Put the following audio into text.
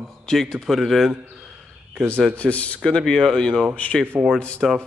jig to put it in, because it's just gonna be you know, straightforward stuff.